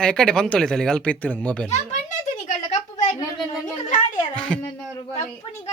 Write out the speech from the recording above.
ಕಡೆ ಪಂತೊಲಿ ತಲೆ ಅಲ್ಪ ಇತ್ತು ಮೊಬೈಲ್. ಕಪ್ಪು ಬ್ಯಾಗ್. ತಪ್ಪು.